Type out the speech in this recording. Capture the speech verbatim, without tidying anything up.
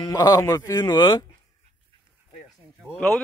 Mamă, finul, ă? Claudiu.